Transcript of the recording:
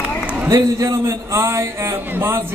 Ladies and gentlemen, I am Maz.